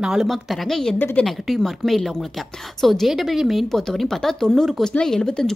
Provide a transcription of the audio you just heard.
4 mark தராங்க. எந்தவித negative மார்க்குமே இல்லை உங்களுக்கு. So JEE main பொறுத்தவரையும் பார்த்தா 90 கொஸ்டினில் 75.